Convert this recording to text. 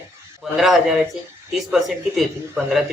15,000चे 30% किती होतील? 15.